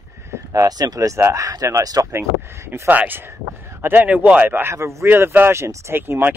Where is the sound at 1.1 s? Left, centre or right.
Right.